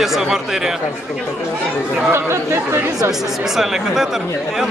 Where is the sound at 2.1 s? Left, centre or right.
Right.